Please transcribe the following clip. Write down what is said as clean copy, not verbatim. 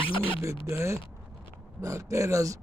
بده و غیر از.